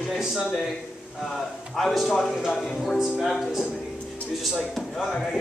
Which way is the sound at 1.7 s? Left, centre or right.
Centre.